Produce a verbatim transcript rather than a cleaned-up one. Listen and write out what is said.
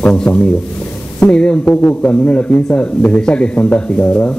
con su amigo. Es una idea un poco, cuando uno la piensa, desde ya que es fantástica, ¿verdad?